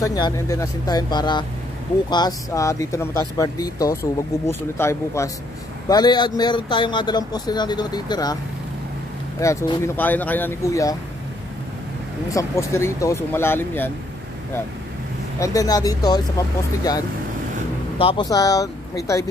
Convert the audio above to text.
Yan and then asintahin para bukas dito naman tayo sa part dito. So magbubuhos ulit tayo bukas. Bale, at meron tayong dalawang poste na dito natitira. Ayan, so hinukaya na kaya ni Kuya. Yung isang poste rito, so malalim yan. Ayan. And then dito, isa pang poste dyan. Tapos may tie.